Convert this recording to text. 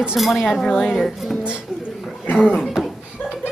Get some money out of her later.